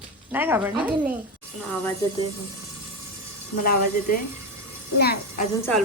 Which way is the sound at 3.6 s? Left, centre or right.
Left.